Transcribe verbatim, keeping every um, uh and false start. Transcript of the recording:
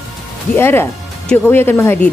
Di Arab, Jokowi akan menghadiri